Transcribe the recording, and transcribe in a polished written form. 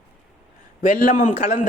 வெல்லமும் கலந்து.